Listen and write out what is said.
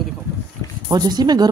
और जैसे ही मैं घर।